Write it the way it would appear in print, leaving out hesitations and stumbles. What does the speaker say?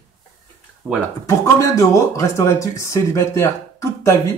Voilà. Pour combien d'euros resterais-tu célibataire toute ta vie?